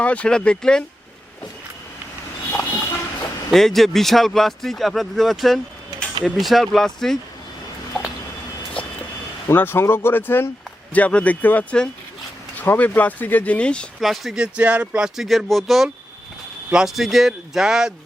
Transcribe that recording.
হয় সেটা দেখলেন। এই যে বিশাল প্লাস্টিক আপনারা দেখতে পাচ্ছেন, এই বিশাল প্লাস্টিক ওনার সংগ্রহ করেছেন, যে আপনারা দেখতে পাচ্ছেন সবই প্লাস্টিকের জিনিস, প্লাস্টিকের চেয়ার, প্লাস্টিকের বোতল, প্লাস্টিকের যা।